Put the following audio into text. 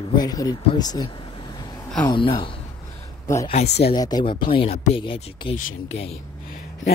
Red hooded person. I don't know. But I said that they were playing a big education game. And